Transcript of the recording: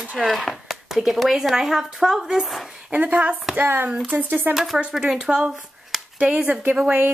Enter the giveaways, and I have 12 this in the past, since December 1st, we're doing 12 days of giveaways.